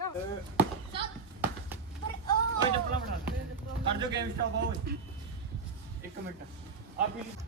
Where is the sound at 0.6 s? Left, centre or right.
Centre.